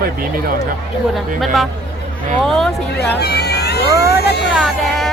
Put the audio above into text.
ไปบีมีดอนครับ พูดนะแม่นบ่ โอ้สีเหลือง โอ้ได้กุหลาบแด